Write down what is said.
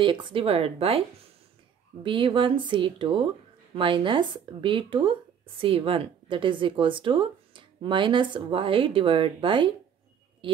X divide by b1 c2 minus b2 c1, that is equals to minus y divide by.